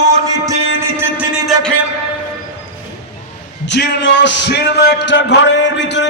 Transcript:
নিতে নিতে তিনি দেখেন জীর্ণ শীর্ণ একটা ঘরের ভিতরে।